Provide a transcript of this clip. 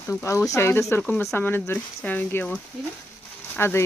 ಅವು ಇದು ಸುರ್ಕುಂಬ ಸಾಮಾನು ಇದ್ದು ರೀ, ಶಾವಿಗೆ ಅವು. ಅದು.